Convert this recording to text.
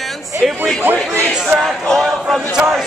If we quickly extract oil from the tar